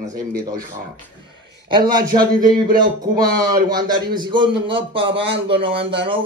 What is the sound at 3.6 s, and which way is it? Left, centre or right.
A man's voice, centre.